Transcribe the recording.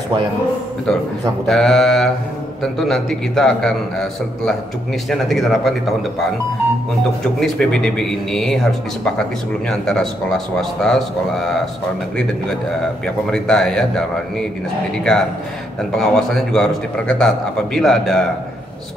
Yang Betul. Bersangkutan. Tentu nanti kita akan setelah juknisnya nanti kita harapkan di tahun depan. Untuk juknis PPDB ini harus disepakati sebelumnya antara sekolah swasta, sekolah negeri dan juga pihak pemerintah ya, dalam hal ini Dinas Pendidikan. Dan pengawasannya juga harus diperketat. Apabila ada